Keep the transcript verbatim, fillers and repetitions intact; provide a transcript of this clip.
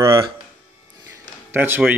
Uh, that's where